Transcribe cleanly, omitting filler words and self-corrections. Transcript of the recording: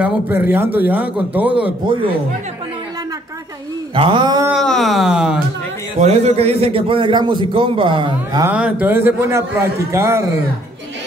Estamos perreando ya con todo el pollo. Ah, por eso es que dicen que pone el gran musicomba. Ah, entonces se pone a practicar.